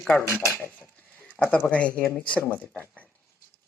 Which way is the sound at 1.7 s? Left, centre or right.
Centre.